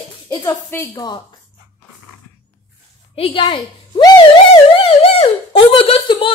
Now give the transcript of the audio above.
It's a fake gawk. Hey guys. Woo, woo, woo, woo! Oh my gosh, the